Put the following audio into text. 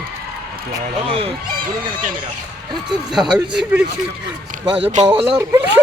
आपला दहावीची माझ्या भावाला अर्पण.